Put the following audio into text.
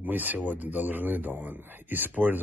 Мы сегодня должны, дон, использовать.